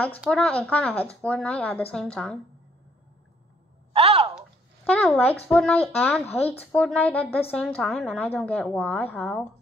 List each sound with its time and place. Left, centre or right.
0.2 s a woman's voice: centre
3.9 s a sound: right
4.8 s a woman's voice: centre